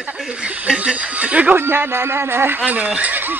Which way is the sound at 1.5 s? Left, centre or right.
Right.